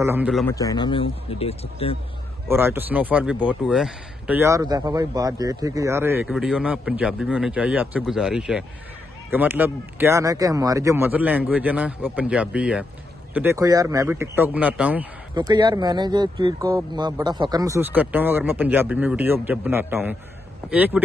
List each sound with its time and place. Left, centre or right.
0.0 s speech: centre
0.5 s speech: centre
2.4 s speech: centre
15.3 s speech: centre